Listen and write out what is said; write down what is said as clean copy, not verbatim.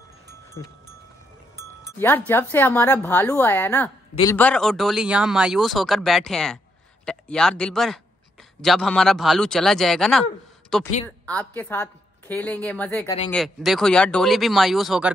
यार जब से हमारा भालू आया है ना, दिलबर और डोली यहाँ मायूस होकर बैठे हैं। यार दिलबर, जब हमारा भालू चला जाएगा ना तो फिर आपके साथ खेलेंगे, मजे करेंगे। देखो यार डोली भी मायूस होकर।